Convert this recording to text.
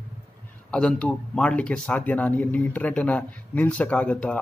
ಅದಂತೂ ಮಾಡಲಿಕ್ಕೆ ಸಾಧ್ಯನಾ? ಇಂಟರ್ನೆಟನ್ನು ನಿಲ್ಸೋಕ್ಕಾಗತ್ತಾ?